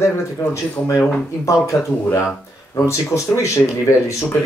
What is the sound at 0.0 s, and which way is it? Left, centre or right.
Speech, left.